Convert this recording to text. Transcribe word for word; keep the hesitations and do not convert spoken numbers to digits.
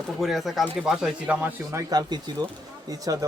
পড়ে আছে, কালকে বাসায় ছিলাম, আসিও নাই, কালকে ছিল ইচ্ছা।